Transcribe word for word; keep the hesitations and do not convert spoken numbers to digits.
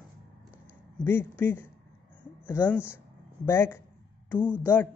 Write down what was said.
Big Pig runs back to the.